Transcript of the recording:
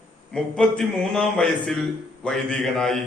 33-ാം വയസ്സിൽ വൈദികനായി.